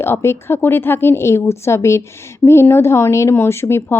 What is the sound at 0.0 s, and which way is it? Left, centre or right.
Speech, left.